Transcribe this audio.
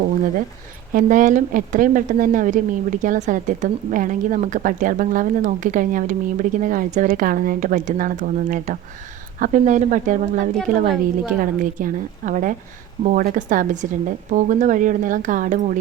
പോകുന്നത്. എന്തായാലും എത്രയും പെട്ടെന്ന് തന്നെ അവർ മീൻ പിടിക്കാനുള്ള സ്ഥലത്തെത്തും. വേണമെങ്കിൽ നമുക്ക് പട്ടിയാർ ബംഗ്ലാവിൽ നിന്ന് നോക്കിക്കഴിഞ്ഞാൽ അവർ മീൻ പിടിക്കുന്ന കാഴ്ച വരെ കാണാനായിട്ട് പറ്റുമെന്നാണ് തോന്നുന്നത് കേട്ടോ. അപ്പോൾ എന്തായാലും പട്ടിയാർ ബംഗ്ലാവിലേക്കുള്ള വഴിയിലേക്ക് കടന്നിരിക്കുകയാണ്. അവിടെ ബോർഡൊക്കെ സ്ഥാപിച്ചിട്ടുണ്ട്. പോകുന്ന വഴിയുടനീളം കാട് മൂടി.